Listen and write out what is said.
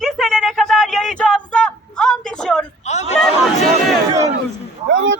Liselere kadar yayacağımıza and içiyoruz.